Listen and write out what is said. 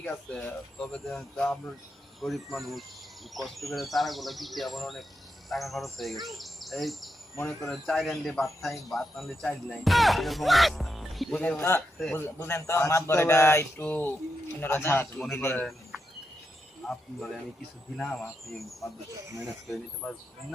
ঠিক আছে, তবে দেখেন তো আমরা গরিব মানুষ, কষ্ট করে চারাগুলো কিনতে আমার অনেক টাকা খরচ হয়ে গেছে। এই মনে করেন চাইল আনলে ভাত খাই, ভাত আনলে চাইল নাই, এরকম অবস্থা। বুঝেন তো, বুঝেন তো। আচ্ছা, মাতবর এটা একটু আচ্ছা, মনে করেন আপনারে আমি কিছু দিলাম, আপনি ম্যানেজ করে নিতে পারবেন।